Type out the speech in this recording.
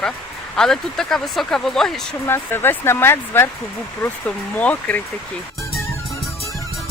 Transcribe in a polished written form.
Але тут така висока вологість, що в нас весь намет зверху був просто мокрий такий.